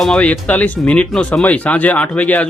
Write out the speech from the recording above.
આવે 41 મિનિટનો સમય સાંજે 8 વાગ્યા.